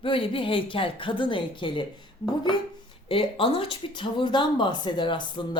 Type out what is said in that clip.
Böyle bir heykel, kadın heykeli. Bu bir anaç bir tavırdan bahseder aslında.